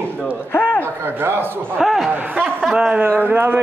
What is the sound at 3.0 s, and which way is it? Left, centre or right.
Speech, right.